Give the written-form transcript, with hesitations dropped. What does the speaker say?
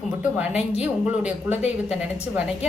கும்பிட்டு வணங்கி உங்களுடைய குலதெய்வத்தை நினச்சி வணங்கி.